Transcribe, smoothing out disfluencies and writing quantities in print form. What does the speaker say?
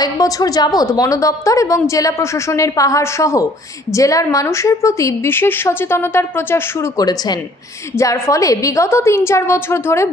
কয়েক বছর যাবৎ বন দপ্তর এবং জেলা প্রশাসনের পাহাড় সহ জেলার মানুষের প্রতি বিশেষ সচেতনতার প্রচার শুরু করেছেন, যার ফলে বিগত 3-4 বছর ধরে।